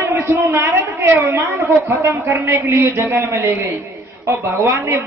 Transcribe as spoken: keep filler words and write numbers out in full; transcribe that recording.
विष्णु नारद के अभिमान को खत्म करने के लिए जंगल में ले गए और भगवान ने।